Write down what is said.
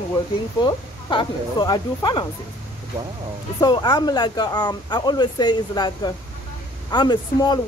Working for partners. So I do finances. Wow. So I'm like, I always say it's like I'm a small.